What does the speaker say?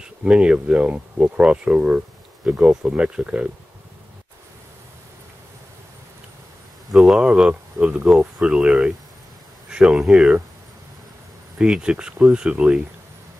Many of them will cross over the Gulf of Mexico. The larva of the Gulf fritillary, shown here, feeds exclusively